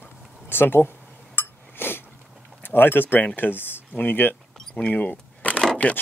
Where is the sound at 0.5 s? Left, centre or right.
Left.